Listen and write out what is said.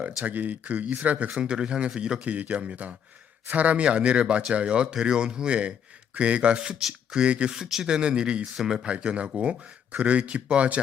자기 그 이스라엘 백성들을 향해서 이렇게 얘기합니다. 사람이 아내를 맞이하여 데려온 후에 그에게 수치되는 일이 있음을 발견하고 그를 기뻐하지